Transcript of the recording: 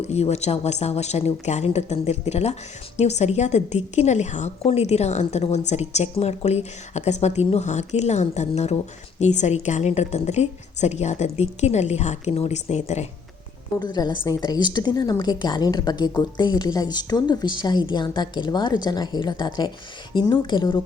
ಈ ವರ್ಷ ಹೊಸ ವರ್ಷ ನೀವು ಕ್ಯಾಲೆಂಡರ್ ತಂದಿರ್ತೀರಲ್ಲ, ನೀವು ಸರಿಯಾದ ದಿಕ್ಕಿನಲ್ಲಿ ಹಾಕ್ಕೊಂಡಿದ್ದೀರಾ ಅಂತಲೂ ಒಂದು ಸರಿ ಚೆಕ್ ಮಾಡ್ಕೊಳ್ಳಿ. ಅಕಸ್ಮಾತ್ ಇನ್ನೂ ಹಾಕಿಲ್ಲ ಅಂತನ್ನೋರು ಈ ಸರಿ ಕ್ಯಾಲೆಂಡರ್ ತಂದಲ್ಲಿ ಸರಿಯಾದ ದಿಕ್ಕಿನಲ್ಲಿ ಹಾಕಿ ನೋಡಿ ಸ್ನೇಹಿತರೆ. ನೋಡಿದ್ರಲ್ಲ ಸ್ನೇಹಿತರೆ, ಇಷ್ಟು ದಿನ ನಮಗೆ ಕ್ಯಾಲೆಂಡರ್ ಬಗ್ಗೆ ಗೊತ್ತೇ ಇರಲಿಲ್ಲ, ಇಷ್ಟೊಂದು ವಿಷಯ ಇದೆಯಾ ಅಂತ ಕೆಲವಾರು ಜನ ಹೇಳೋದಾದರೆ, ಇನ್ನೂ ಕೆಲವರು.